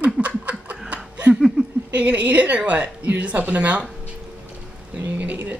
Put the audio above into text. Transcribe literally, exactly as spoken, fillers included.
Are you gonna eat it or what? You're just helping him out? Are you gonna eat it?